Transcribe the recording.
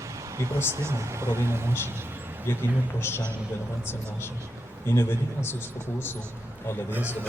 І прости нам провини наші, як і ми прощаємо винуватцям нашим. І не веди нас у спокусу, але визволи.